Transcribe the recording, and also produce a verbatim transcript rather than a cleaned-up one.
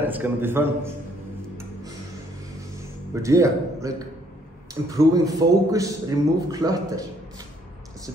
It's gonna be fun. But yeah, like improving focus, remove clutter. It's a